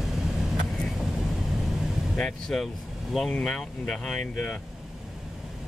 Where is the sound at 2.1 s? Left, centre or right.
Centre.